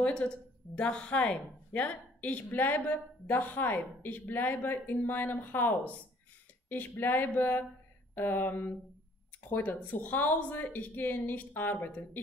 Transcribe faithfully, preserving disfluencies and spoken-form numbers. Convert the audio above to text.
Bedeutet daheim. Ja? Ich bleibe daheim. Ich bleibe in meinem Haus. Ich bleibe ähm, heute zu Hause. Ich gehe nicht arbeiten.